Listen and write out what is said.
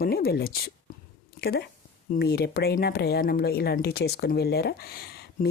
వెళ్ళొచ్చు కదా. మీరు ఎప్పుడైనా ప్రయాణంలో ఇలాంటివి చేసుకుని వెళ్ళారా?